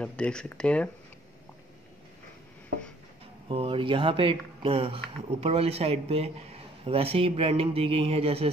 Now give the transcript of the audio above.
आप देख सकते हैं। और यहाँ पे ऊपर वाली साइड पे वैसे ही ब्रांडिंग दी गई है जैसे।